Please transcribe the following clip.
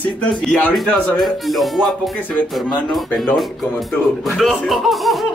Y ahorita vas a ver lo guapo que se ve tu hermano pelón como tú. No.